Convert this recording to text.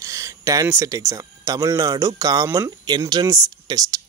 TANCET exam, Tamil Nadu common entrance test.